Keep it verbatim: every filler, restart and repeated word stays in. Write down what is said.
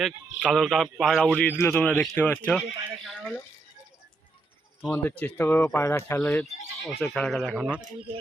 কালো পায়রা উড়িয়ে দিল, তোমরা দেখতে পাচ্ছ। তোমাদের চেষ্টা করবো পায়রা খেলে অবশ্যই খেলাটা দেখানোর।